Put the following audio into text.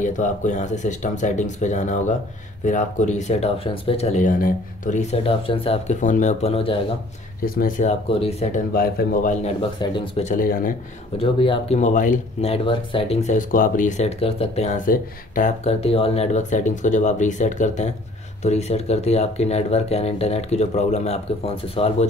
तो आपको यहाँ से सिस्टम सेटिंग्स पे जाना होगा, फिर आपको रीसेट ऑप्शंस पे चले जाना है। तो रीसेट ऑप्शन से आपके फ़ोन में ओपन हो जाएगा, जिसमें से आपको reset and WiFi mobile network settings पे चले जाना है और जो भी आपकी mobile network settings है उसको आप रीसेट कर सकते हैं। यहाँ से टैप करते ही all network settings को जब आप रीसेट करते हैं तो रीसेट करते ही आपकी network and internet की जो प्रॉब्लम है आपके फ़ोन से सॉल्व हो।